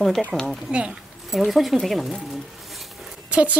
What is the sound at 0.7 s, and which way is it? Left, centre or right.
Speech, centre.